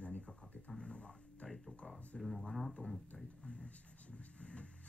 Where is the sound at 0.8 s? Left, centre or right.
Left.